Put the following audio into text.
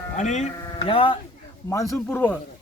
आणि या मान्सूनपूर्व.